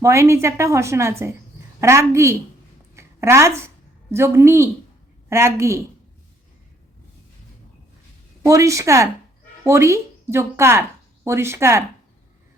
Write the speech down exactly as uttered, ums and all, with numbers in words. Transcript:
বয়ের নিচে একটা হর্ষণ আছে। রাজ্ঞী, রাজ যোগ নি, রাজ্ঞী। পরিষ্কার, পরি যোগ কার, পরিষ্কার।